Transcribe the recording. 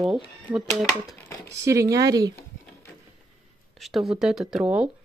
Вот этот. Сири, не ори. Что вот этот ролл.